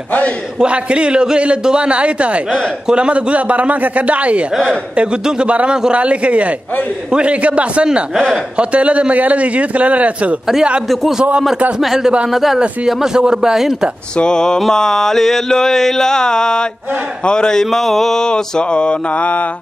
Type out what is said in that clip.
Waxaa keliya la ogolay in la duubaana ay tahay kulamada gudaha baarlamaanka ka dhacaya ee guddoonka baarlamaanku raalli ka yahay. Wixii ka baxsanna hoteelada magaalada iyo jidadka lala raadsado. Aryaa Cabdikuusow, amarkaas ma xildhibaanadaa la siiya mase warbaahinta? Soomaaliya loylay horay ma u soconaa.